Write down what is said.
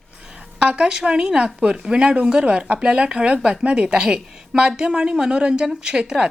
आकाशवाणी नागपूर, वीणा डोंगरवार आपल्याला ठळक बातम्या देत आहे. माध्यम आणि मनोरंजन क्षेत्रात.